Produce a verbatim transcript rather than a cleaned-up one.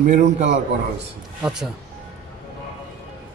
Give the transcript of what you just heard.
Maroon colour করা হয়েছে। আচ্ছা।